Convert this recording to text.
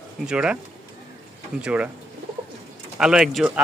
জোড়া জোড়া, আলো এক।